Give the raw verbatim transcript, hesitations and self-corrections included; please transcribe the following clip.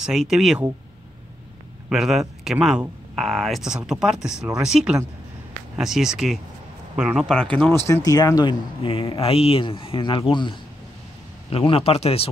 Aceite viejo, ¿verdad? Quemado a estas autopartes, lo reciclan. Así es que, bueno, no, para que no lo estén tirando en, eh, ahí en, en algún, alguna parte de su